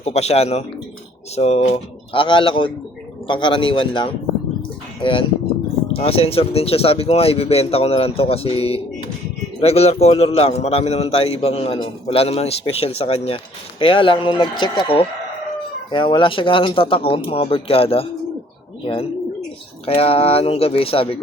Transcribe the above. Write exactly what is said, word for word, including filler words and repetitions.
Ko pa siya, no. So, akala ko pangkaraniwan lang. Ayan. Naka-sensor din siya. Sabi ko nga, ibibenta ko na lang to kasi regular color lang. Marami naman tayo ibang ano, wala naman special sa kanya. Kaya lang, nung nag-check ako, kaya wala siya ganang tatak ko, mga birdkada. Yan. Kaya nung gabi, sabi ko,